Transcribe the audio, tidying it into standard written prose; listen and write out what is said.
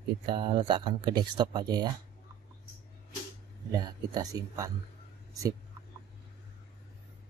Kita letakkan ke desktop aja ya. Udah, kita simpan. Sip.